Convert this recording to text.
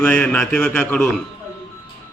नातेवाईकाकडून.